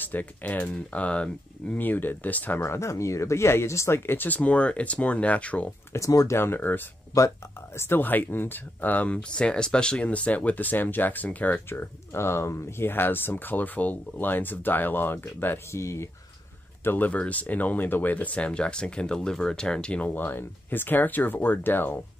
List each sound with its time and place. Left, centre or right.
0.0 s speech: left
5.9 s speech: left
7.2 s speech: left
7.8 s speech: left
16.8 s speech: left